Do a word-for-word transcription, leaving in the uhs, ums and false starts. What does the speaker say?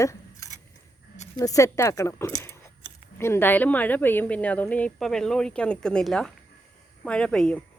ഒന്ന് സെറ്റാക്കണം. എന്തായാലും മഴ പെയ്യും പിന്നെ, അതുകൊണ്ട് ഞാൻ ഇപ്പോൾ വെള്ളം ഒഴിക്കാൻ നിൽക്കുന്നില്ല. മഴ പെയ്യും.